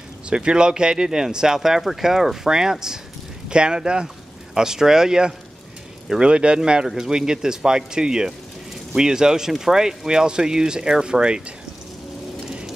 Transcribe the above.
So if you're located in South Africa or France, Canada, Australia, it really doesn't matter because we can get this bike to you. We use ocean freight. We also use air freight.